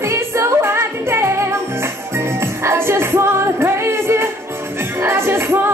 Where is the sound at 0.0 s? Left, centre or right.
Right.